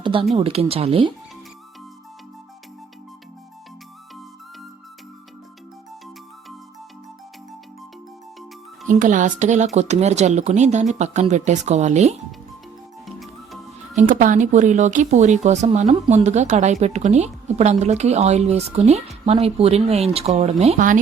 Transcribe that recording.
దాన్ని ఉడికించాలి. ఇంకా లాస్ట్గా ఇలా కొత్తిమీర జల్లుకుని దాన్ని పక్కన పెట్టేసుకోవాలి. ఇంకా పానీపూరిలోకి పూరీ కోసం మనం ముందుగా కడాయి పెట్టుకుని ఇప్పుడు అందులోకి ఆయిల్ వేసుకుని మనం ఈ పూరీని వేయించుకోవడమే.